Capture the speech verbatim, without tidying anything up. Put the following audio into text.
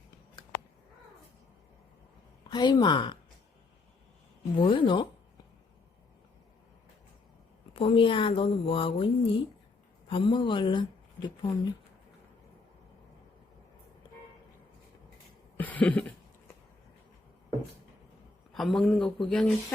하임아, 뭐야 너? 봄이야, 너는 뭐하고 있니? 밥 먹어 얼른, 우리 봄이. 밥 먹는 거 구경했어?